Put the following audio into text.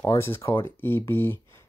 Ours is called EB.